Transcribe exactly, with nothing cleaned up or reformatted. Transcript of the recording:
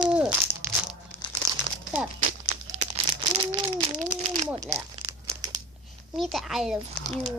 แบบ นิ่มๆนิ่มๆหมดเลยอะ มีแต่ I love you.